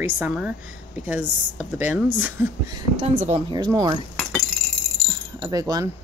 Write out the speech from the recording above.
Summer because of the bins. Tons of them. Here's more. A big one.